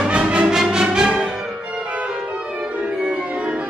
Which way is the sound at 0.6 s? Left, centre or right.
Centre.